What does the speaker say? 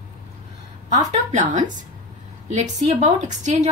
After plants, let's see about exchange